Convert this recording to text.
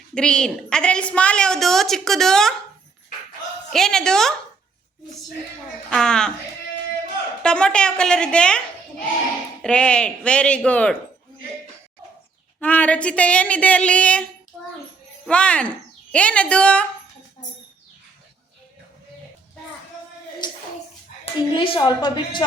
Green. ಅದರಲ್ಲಿ small ಯಾವುದು? ಚಿಕ್ಕದು ಏನದು? ಹಾಂ, ಟೊಮೊಟೊ ಯಾವ ಕಲರ್ ಇದೆ? Red. Very good. ಹಾಂ, ರಚಿತಾ, ಏನಿದೆ ಅಲ್ಲಿ? ಒನ್. ಏನದು? English alphabet.